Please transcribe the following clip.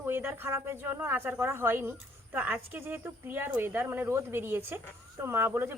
Weather খারাপের জন্য আচার করা হয়নি। তো আজকে যেহেতু ক্লিয়ার ওয়েদার, মানে রোদ বেরিয়েছে, তো মা বলে যে